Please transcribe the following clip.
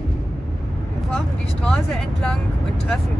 Wir fahren die Straße entlang und treffen